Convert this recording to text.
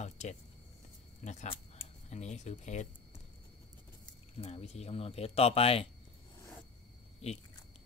97 นะครับ อันนี้คือเพจ นะวิธีคำนวณเพจต่อไป อีก